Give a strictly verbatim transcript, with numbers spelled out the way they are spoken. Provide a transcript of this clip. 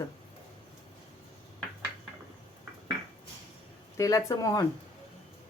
तेलाचं मोहन.